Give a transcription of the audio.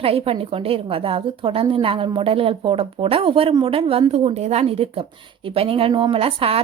Try பண்ணிக்கொண்டே இருங்க. அதாவது தொடர்ந்து நாங்கள் மாடல்கள் போட போட ஒவ்வொரு மாடல் வந்து கொண்டே தான் இருக்கும். இப்போ நீங்கள் நார்மலாக சாரி.